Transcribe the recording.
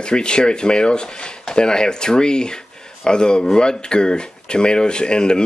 3 cherry tomatoes. Then I have 3 of the Rutger tomatoes in the